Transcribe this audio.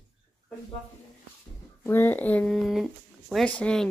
We're saying.